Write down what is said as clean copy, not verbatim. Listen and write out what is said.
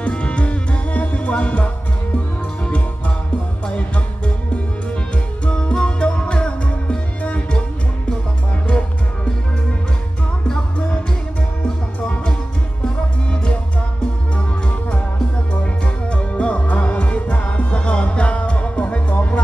แม้ถึงวันพระ พี่จะพาน้องไปทำบุญ น้องจงเมื่อนุ่นแกงผลบุญตัวตักบาตรร่วมกัน น้องจับมือพี่มือตั้งสองร่วมถือสารพีเดียวกันอธิษฐานซะก่อนเจ้า ก็อธิษฐานซะก่อนเจ้าขอให้สองเร